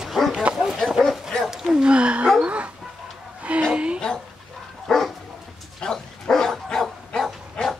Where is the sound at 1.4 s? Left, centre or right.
Centre.